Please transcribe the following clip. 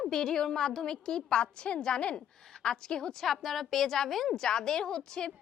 ভিডিওর মাধ্যমে কি পাচ্ছেন জানেন? আজকে হচ্ছে আপনারা পেয়ে যাবেন যাদের হচ্ছে।